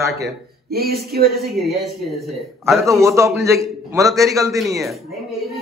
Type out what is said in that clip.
आके। ये इसकी वजह से गिर गया, इसकी वजह से। अरे तो वो तो अपनी जगह, मतलब तेरी गलती नहीं है। नहीं, मेरी भी।